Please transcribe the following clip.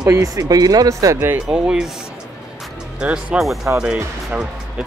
But you notice that they're smart with how they, it's